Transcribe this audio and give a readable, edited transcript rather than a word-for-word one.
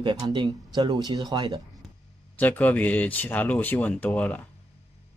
可以判定这路由器是坏的。这个比其他路由器稳多了。